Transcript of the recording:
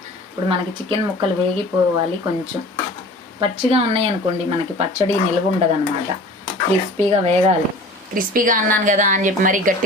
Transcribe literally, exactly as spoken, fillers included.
ఇప్పుడు మనకి చికెన్ ముక్కలు వేగిపోవాలి. కొంచెం పచ్చిగా ఉన్నాయి అనుకోండి, మనకి పచ్చడి నిల్వ ఉండదు అనమాట. క్రిస్పీగా వేగాలి. క్రిస్పీగా అన్నాను కదా అని చెప్పి మరీ గట్టి.